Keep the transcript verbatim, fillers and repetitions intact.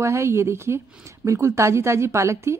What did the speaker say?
है। ये देखिए बिल्कुल ताज़ी ताज़ी पालक थी।